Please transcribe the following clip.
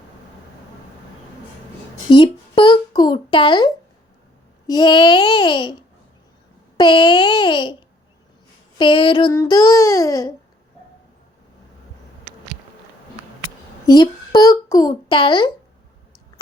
இப்பு கூட்டல் ஏ பே பேருந்து. இப்பு கூட்டல்.